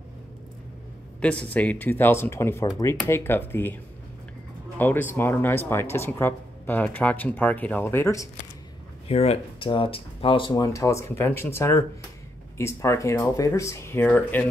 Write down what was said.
This is a 2024 retake of the Otis modernized by ThyssenKrupp Traction Parkade Elevators here at Palace 1 TELUS Convention Center, East Parkade Elevators here in